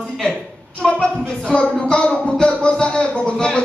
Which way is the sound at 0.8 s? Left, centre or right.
Left.